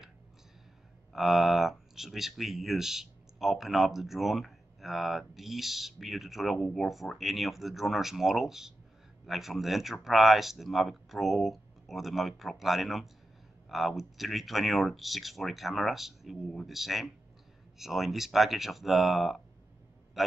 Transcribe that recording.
So basically you just open up the drone. This video tutorial will work for any of the Droners models, like from the Enterprise, the Mavic Pro, or the Mavic Pro Platinum. With 320 or 640 cameras, it will work the same. So in this package of the